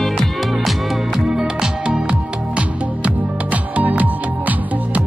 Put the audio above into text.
(no speech)